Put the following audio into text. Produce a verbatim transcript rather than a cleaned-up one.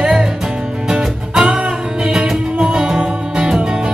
I need more.